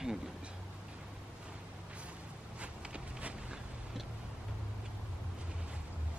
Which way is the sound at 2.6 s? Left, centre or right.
Right.